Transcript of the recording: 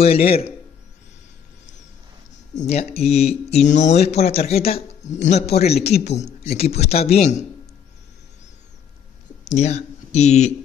Puede leer. ¿Ya? Y no es por la tarjeta, no es por el equipo está bien. ¿Ya? Y